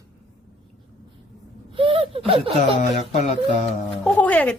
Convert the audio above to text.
됐다, 약 발랐다. 호호 해야겠다.